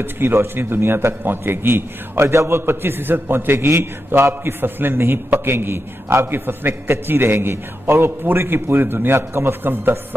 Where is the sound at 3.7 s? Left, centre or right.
Right.